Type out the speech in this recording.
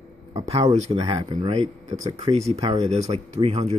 A power is gonna happen, right? That's a crazy power that does like 300.